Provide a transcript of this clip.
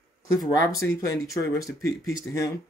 Clifford Robertson, he played in Detroit. Rest in peace to him.